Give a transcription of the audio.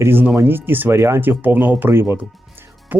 Різноманітність варіантів повного приводу.